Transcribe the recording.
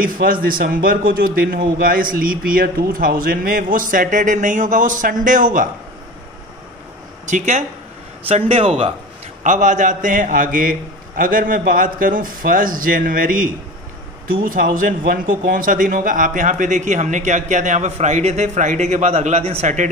1 दिसंबर को जो दिन होगा इस लीप ईयर 2000 में, वो सैटरडे नहीं होगा, वो संडे होगा। ठीक है, संडे होगा। अब आ जाते हैं आगे। अगर मैं बात करूं 1 जनवरी 2001 को कौन सा दिन होगा, आप यहाँ पे देखिए हमने क्या किया था, यहाँ पे फ्राइडे थे, फ्राइडे के बाद अगला दिन सैटरडे।